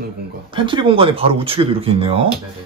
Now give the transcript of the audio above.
팬트리 공간이 바로 우측에도 이렇게 있네요. 네네.